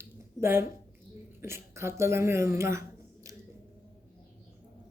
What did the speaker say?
Ben katlanamıyorum buna.